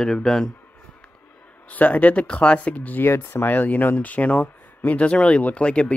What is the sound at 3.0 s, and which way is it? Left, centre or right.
Speech, left.